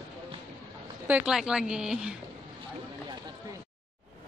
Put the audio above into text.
Baik lagi.